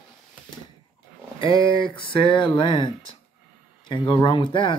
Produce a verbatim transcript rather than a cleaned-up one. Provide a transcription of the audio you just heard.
Excellent. Can't go wrong with that.